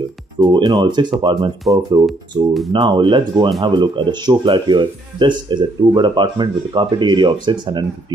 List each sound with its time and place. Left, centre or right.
0.4 s speech: centre
2.0 s speech: centre
2.7 s speech: right